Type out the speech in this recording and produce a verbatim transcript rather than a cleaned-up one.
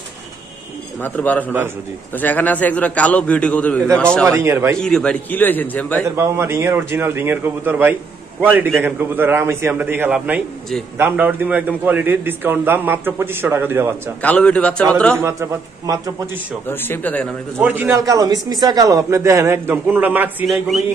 মাত্র বারোশো। বারোশো, জি। তো এখানে আছে একজোড়া কালো বিউটি কবুতর। এদের বাবা মা রিং এর ভাই। কি রে ভাই, কি লইছেন শ্যাম ভাই? এদের বাবা মা রিং এর, অরিজিনাল রিং এর কবুতর ভাই। কোয়ালিটি দেখেন কবুতর, রাম আইছি আমরা দেখে লাভ নাই। জি। দামটা ওর দিব একদম কোয়ালিটির ডিসকাউন্ট দাম মাত্র পঁচিশশো টাকা দিলে বাচ্চা। কালো বিউটি বাচ্চা মাত্র মাত্র মাত্র পঁচিশশো। শেপটা দেখেন, আমি একটু অরিজিনাল কালো, মিসমিসা কালো, আপনি দেখেন একদম কোনোটা মাক্সি নাই, কোনো।